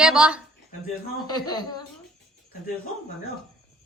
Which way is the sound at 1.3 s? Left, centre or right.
Centre.